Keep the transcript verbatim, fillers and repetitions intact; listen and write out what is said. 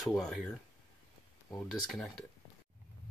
Tool out here. We'll disconnect it.